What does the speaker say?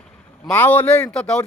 మా వాళ్ళే ఇంత.